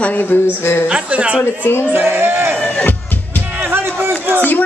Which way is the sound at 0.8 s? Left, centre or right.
Right.